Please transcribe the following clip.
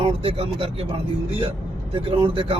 تے کم کر کے بندی ہوندی آ تے گراؤنڈ تے کم۔